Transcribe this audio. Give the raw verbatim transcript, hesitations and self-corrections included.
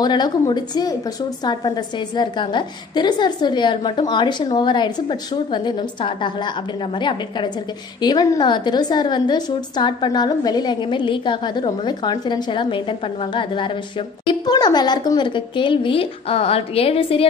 ஓரளவுக்கு முடிச்சு இப்போ ஷூட் ஸ்டார்ட் பண்ணுற ஸ்டேஜில் இருக்காங்க. திரு சார் சீரியல் மட்டும் ஆடிஷன் ஓவர் ஆயிடுச்சு, பட் ஷூட் வந்து இன்னும் ஸ்டார்ட் ஆகலை அப்படின்ற மாதிரி அப்டேட் கிடைச்சிருக்கு. ஈவன் திரு சார் வந்து ஷூட் ஸ்டார்ட் பண்ணாலும் வெளியில் எங்கேயுமே லீக் ஆகாது, ரொம்பவே கான்ஃபிடென்ஷியலாக மெயின்டைன் பண்ணுவாங்க, அது வேற விஷயம். இப்போ நம்ம எல்லாருக்கும் இருக்க கேள்வி, ஏழு சீரியல்.